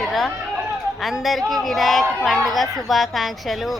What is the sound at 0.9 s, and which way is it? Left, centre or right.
A man's voice, centre.